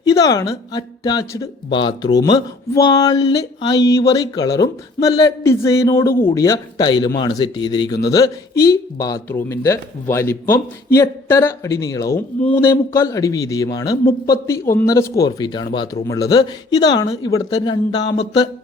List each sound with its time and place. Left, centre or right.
0.0 s speech: centre
18.0 s mantra: left